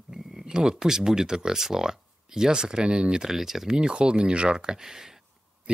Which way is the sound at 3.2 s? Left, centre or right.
Centre.